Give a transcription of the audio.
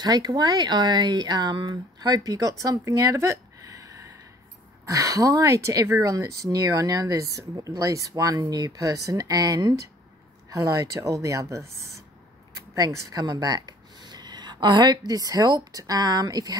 Takeaway. I hope you got something out of it. Hi to everyone that's new. I know there's at least one new person, and hello to all the others. Thanks for coming back. I hope this helped. If you